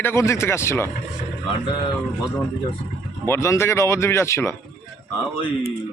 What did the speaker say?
এটা কোন দিক থেকে আসছিল? গানটা বর্ধমান থেকে আসছে। বর্ধমান থেকে নবদ্বীপ যাচ্ছিল। হ্যাঁ, ওই।